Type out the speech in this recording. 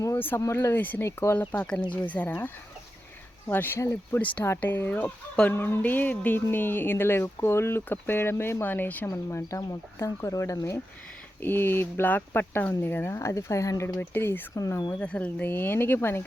సమ్మర్లో వేసిన ఈ కోళ్ళ పాకని చూసారా? వర్షాలు ఎప్పుడు స్టార్ట్ అయ్యాయో అప్పటి నుండి దీన్ని ఇందులో కోళ్ళు కప్పేయడమే మానేసామన్నమాట. మొత్తం కురవడమే. ఈ బ్లాక్ పట్టా ఉంది కదా, అది 500 పెట్టి తీసుకున్నాము. ఇది అసలు దేనికి పనికి.